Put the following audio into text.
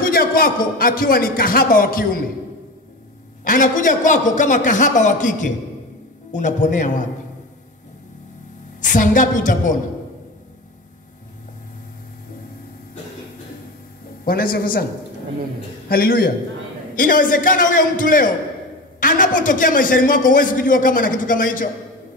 Anakuja kwako akiwa ni kahaba wa kiume, anakuja kwako kama kahaba wa kike. Unaponea wapi? Saa ngapi utapona? Bwana Yesu asifiwe sana. Haleluya. Inawezekana huyo mtu leo anapotokea maishani mwako huwezi kujua kama na kitu kama hicho.